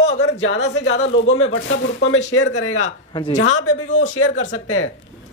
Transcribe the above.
अगर ज्यादा से ज्यादा लोगों में व्हाट्सएप ग्रुप में शेयर करेगा, हाँ जी। जहां पे भी वो शेयर कर सकते हैं।